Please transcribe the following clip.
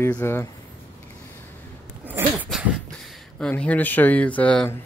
I'm here to show you the